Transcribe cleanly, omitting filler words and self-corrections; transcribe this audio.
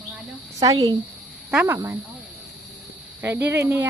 Saging. Tama man. Kaya diri niya.